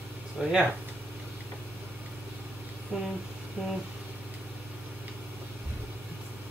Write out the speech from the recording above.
So yeah.